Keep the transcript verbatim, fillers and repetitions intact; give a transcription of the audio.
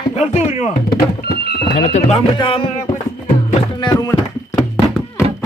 Bang macam.